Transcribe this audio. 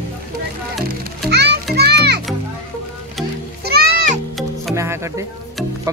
मैं हाँ कर दे।